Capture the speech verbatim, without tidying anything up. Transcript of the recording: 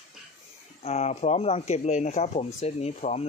อ่าพร้อมรังเก็บเลยนะครับผมเซตนี้พร้อม